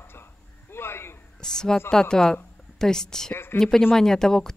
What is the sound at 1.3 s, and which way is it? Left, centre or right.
A woman's voice, centre.